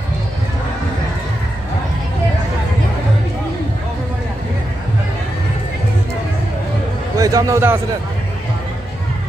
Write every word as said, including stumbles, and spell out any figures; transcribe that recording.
ओए जाउँ न उता बसेर।